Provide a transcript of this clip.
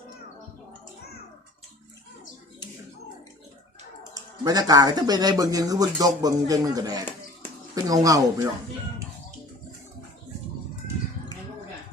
บรรยากาศก็จะเป็นในเบิ่งยังคือเบิ่งตกเบิ่งยังนึงก็แดด เป็นเงาๆพี่น้อง